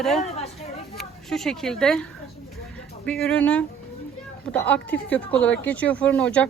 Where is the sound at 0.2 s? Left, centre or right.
Centre.